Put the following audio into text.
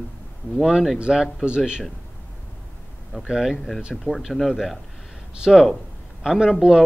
one exact position. Okay, and it's important to know that. So I'm going to blow.